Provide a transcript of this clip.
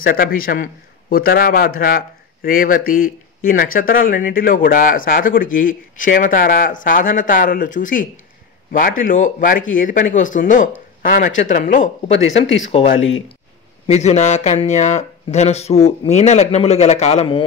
శతభిషం, ఉత్తరాభాద్ర, రేవతి ఈ నక్షత్రాలన్నింటిలో కూడా సాధకుడికి క్షేమతార, సాధన తారలు చూసి వాటిలో వారికి ఏది పనికి వస్తుందో ఆ నక్షత్రంలో ఉపదేశం తీసుకోవాలి. మిథున, కన్య, ధనుస్సు, మీన లగ్నములు గల కాలము.